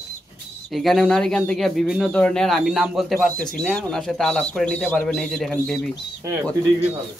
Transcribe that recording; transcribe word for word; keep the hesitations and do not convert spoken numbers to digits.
এখানে ওনার এখান থেকে বিভিন্ন ধরনের, আমি নাম বলতে পারতেছি না, ওনার সাথে আলাপ করে নিতে পারবেন। এই যে দেখেন বেবি, হ্যাঁ, পেডিগ্রি পাবে।